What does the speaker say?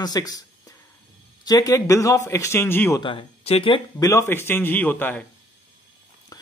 6, check एक bill of exchange ही होता है, चेक एक bill of exchange ही होता है।